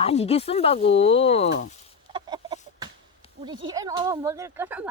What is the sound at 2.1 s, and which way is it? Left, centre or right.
Chicken, centre.